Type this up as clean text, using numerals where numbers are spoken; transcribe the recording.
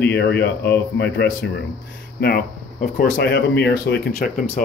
Area of my dressing room. Now, of course, I have a mirror so they can check themselves.